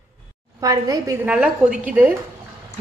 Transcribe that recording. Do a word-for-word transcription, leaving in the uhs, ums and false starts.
பாருங்கள், இப்போ இது நல்லா கொதிக்குது.